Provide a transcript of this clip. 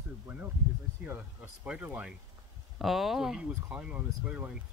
It went out because I see a spider line. Oh. So he was climbing on the spider line.